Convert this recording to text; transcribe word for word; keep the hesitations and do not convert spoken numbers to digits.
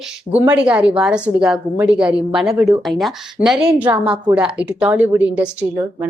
గుమ్మడి గారి వారసుడిగా, గుమ్మడి గారి మనవడు అయిన నరేన్ రామా కూడా ఇటు టాలీవుడ్ ఇండస్ట్రీలో మన.